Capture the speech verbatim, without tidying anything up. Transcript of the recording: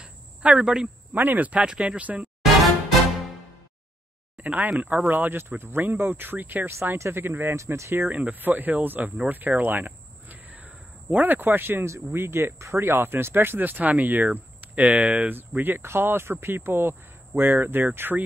Hi everybody, my name is Patrick Anderson, and I am an arborologist with Rainbow Tree Care Scientific Advancements here in the foothills of North Carolina. One of the questions we get pretty often, especially this time of year, is we get calls for people where their tree